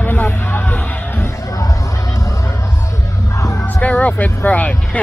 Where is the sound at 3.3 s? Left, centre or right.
Left.